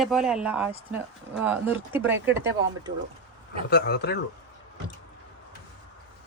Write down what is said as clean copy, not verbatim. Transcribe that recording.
അതേപോലെയല്ല, ആവശ്യത്തിന് നിർത്തി ബ്രേക്ക് എടുത്തേ പോകാൻ പറ്റുള്ളൂ. അതത്രേ ഉള്ളൂ.